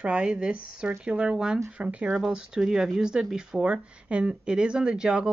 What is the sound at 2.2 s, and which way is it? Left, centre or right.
Speech, centre.